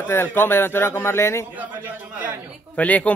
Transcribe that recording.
Del combo de Aventura con Marlene. Feliz cumpleaños.